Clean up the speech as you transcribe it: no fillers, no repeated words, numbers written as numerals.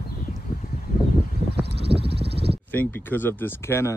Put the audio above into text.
I think because of this cannon,